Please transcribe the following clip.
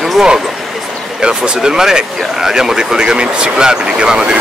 Un luogo, è la Fosse del Marecchia, abbiamo dei collegamenti ciclabili che vanno.